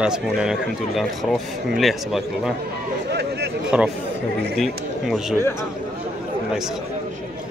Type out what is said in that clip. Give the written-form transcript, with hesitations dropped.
مولانا الحمد لله الخروف مليح تبارك الله، خروف بلدي موجود، الله يسخر.